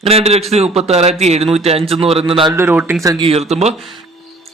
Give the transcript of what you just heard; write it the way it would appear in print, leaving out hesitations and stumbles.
2,36,705 എന്ന് പറയുന്ന നല്ലൊരു വോട്ടിംഗ് സംഖ്യ ഉയർത്തുമ്പോൾ.